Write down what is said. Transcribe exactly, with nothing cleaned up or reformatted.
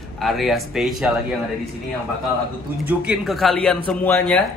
Area spesial lagi yang ada di sini yang bakal aku tunjukin ke kalian semuanya.